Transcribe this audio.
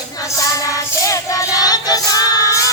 તારા કેટલાક.